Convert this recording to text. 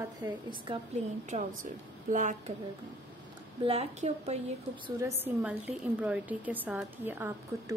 है इसका plane trouser black colour का। ब्लैक के ऊपर ये खूबसूरत सी मल्टी एम्ब्रॉयडरी के साथ ये आपको।